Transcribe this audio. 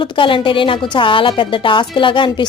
ఉతకాలంటేనే నాకు చాలా పెద్ద టాస్క్ లాగా అనిపిస్తుంది.